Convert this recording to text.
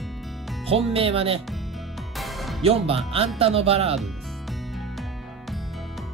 本命はね、4番アンタノバラードです。